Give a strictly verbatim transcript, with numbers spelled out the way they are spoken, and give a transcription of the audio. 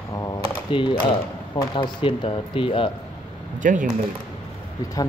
哦，第二放到线的第二。 អញ្ចឹងយើងមើល 你看。